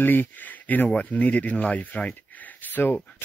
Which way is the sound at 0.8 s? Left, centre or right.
Left.